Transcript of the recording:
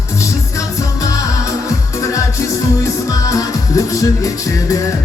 Wszystko, co mam, traci swój smak, gdy przy mnie ciebie.